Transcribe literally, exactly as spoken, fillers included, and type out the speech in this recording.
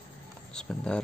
Sebentar.